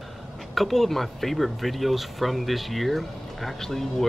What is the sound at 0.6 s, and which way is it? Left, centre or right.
Speech, centre.